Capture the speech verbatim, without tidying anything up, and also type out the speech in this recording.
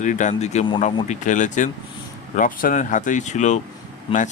ডান দিকে মোটামুটি খেলেছেন। রবসনের হাতেই ছিল ম্যাচ।